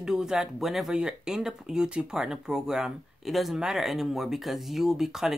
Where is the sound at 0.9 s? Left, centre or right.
Centre.